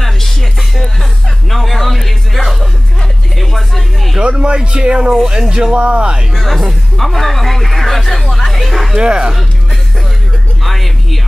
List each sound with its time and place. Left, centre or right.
0.0 s music: centre
1.5 s a sound: centre
3.3 s music: centre
4.2 s speech: right
5.8 s speech: right
6.3 s speech: centre
8.9 s speech: right
10.6 s a sound: centre